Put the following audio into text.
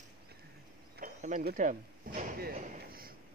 Sampeyan godam. Nggih.